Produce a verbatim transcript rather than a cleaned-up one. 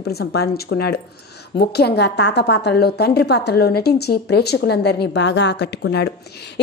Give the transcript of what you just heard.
సంపాదించుకున్నాడు. ముఖ్యంగా తాత పాత్రలో, తండ్రి పాత్రలో నటించి ప్రేక్షకులందరినీ బాగా ఆకట్టుకున్నాడు.